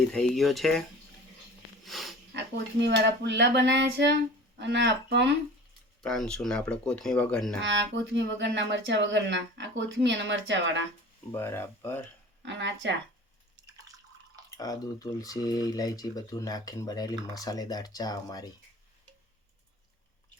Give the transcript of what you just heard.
થઈ ગયો છે. આ કોથમીર વાળા પુલ્લા બનાવ્યા છે અને આ અપ્પમ. પ્રાંશુના આપણે કોથમીર વગરના. આ કોથમીર વગરના, મરચા વગરના. આ કોથમીર અને મરચા વાળા. બરાબર. અને આ ચા. આદુ, તુલસી, ઇલાયચી બધું નાખીને બનાવેલી મસાલેદાર ચા અમારી.